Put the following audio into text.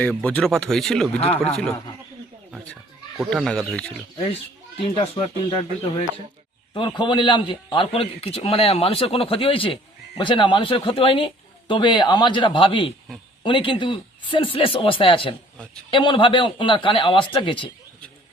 বজ্রপাত হয়েছিল, বিদ্যুৎ পড়েছিল? আচ্ছা, কটা নাগাদ হয়েছিল? এই 3টা 3:15টার দিকে হয়েছে। তখন খবর নিলাম যে আর কোনো কিছু মানে মানুষের কোনো ক্ষতি হয়েছে? বলছে না, মানুষের ক্ষতি হয়নি, তবে আমার যেটা ভাবি উনি কিন্তু সেন্সলেস অবস্থায় আছেন, এমনভাবে ওনার কানে আওয়াজটা গেছে।